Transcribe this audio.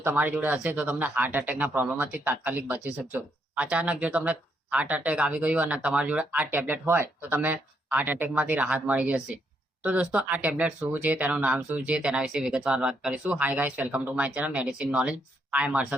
તમારી જોડે હશે તો તમને હાર્ટ એટેકના પ્રોબ્લેમમાંથી તાત્કાલિક બચી શકશો. અચાનક જો તમને હાર્ટ એટેક આવી ગયું અને તમારી જોડે આ ટેબ્લેટ હોય તો તમે હાર્ટ એટેકમાંથી રાહત મળી જશે. તો દોસ્તો, આ ટેબ્લેટ શું છે, તેનું નામ શું છે, તેના વિશે વિગતવાર વાત કરીશું. Hi guys, welcome to my channel Medicine Knowledge. I am Harshad.